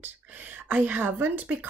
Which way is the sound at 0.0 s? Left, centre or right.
Right.